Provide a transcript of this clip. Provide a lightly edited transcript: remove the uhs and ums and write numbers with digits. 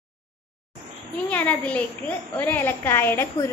ഇനി ഞാനതിലേക്ക് ഒരു ഏലക്കായയുടെ കുരു